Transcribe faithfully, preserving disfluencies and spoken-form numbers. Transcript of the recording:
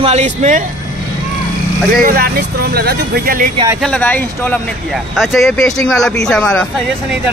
वाली इसमें अच्छा वार्निश क्रोम लगा जो भैया लेके आए थे, लगाई इंस्टॉल हमने किया। अच्छा ये पेस्टिंग वाला पीस है हमारा। सजेशन।